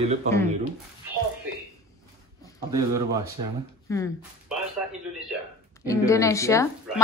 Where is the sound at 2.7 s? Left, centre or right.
Centre.